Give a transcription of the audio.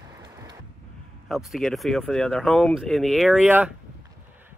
Helps to get a feel for the other homes in the area.